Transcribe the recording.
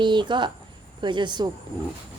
มีก็เผื่อจะสุก